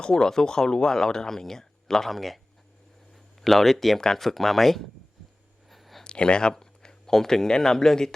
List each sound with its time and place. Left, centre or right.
0.0 s speech: left
2.0 s speech: centre
3.1 s a sound: centre
3.9 s speech: centre
4.2 s speech: centre
5.7 s a sound: centre
6.0 s speech: left
6.5 s speech: centre